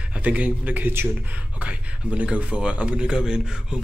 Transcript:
I think it came from the kitchen. Okay, I'm gonna go for it. I'm gonna go in. Oh.